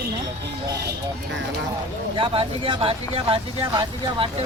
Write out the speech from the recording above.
घ्या भाजी, घ्या भाजी, घ्या भाजी, घ्या भाजी, घ्या. वाटते.